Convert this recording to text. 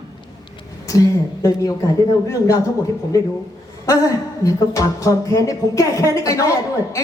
แม่เลยมีโอกาสได้เล่าเรื่องราวทั้งหมดที่ผมได้รู้ เฮ้ย และก็ฝากความแค้นให้ผมแก้แค้นให้กับ ไอ้น้อง แม่ด้วย